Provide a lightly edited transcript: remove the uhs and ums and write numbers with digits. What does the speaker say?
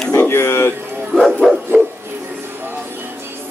Be good.